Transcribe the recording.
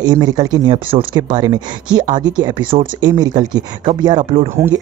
ए miracle के new episodes के बारे में कि आगे के एपिसोड्स ए मिरेकल के कब यार अपलोड होंगे।